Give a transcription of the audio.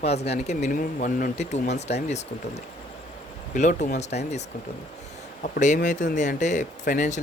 Pass కానీ minimum 1 నుండి 2 months time తీసుకుంటుంది, below 2 months time తీసుకుంటుంది. అప్పుడు ఏమవుతుంది అంటే ఫైనాన్షియల్.